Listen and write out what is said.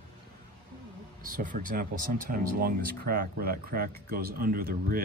So for example, sometimes along this crack where that crack goes under the ridge,